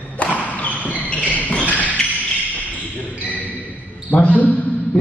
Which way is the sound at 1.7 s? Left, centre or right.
Left.